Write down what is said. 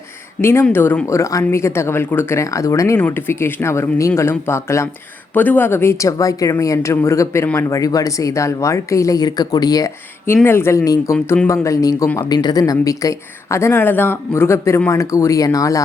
தினம்தோறும் ஒரு ஆன்மீக தகவல் கொடுக்குறேன். அது உடனே நோட்டிஃபிகேஷனாக வரும், நீங்களும் பார்க்கலாம். பொதுவாகவே செவ்வாய்க்கிழமை அன்று முருகப்பெருமான் வழிபாடு செய்தால் வாழ்க்கையில் இருக்கக்கூடிய இன்னல்கள் நீங்கும், துன்பங்கள் நீங்கும் அப்படின்றது நம்பிக்கை. அதனால தான் முருகப்பெருமானுக்கு உரிய நாளாக.